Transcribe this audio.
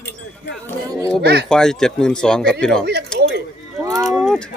โอ้เบิ่งควาย72,000ครับพี่น้อง